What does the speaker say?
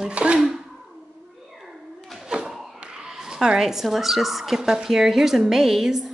Really fun. All right, so let's just skip up here. Here's a maze.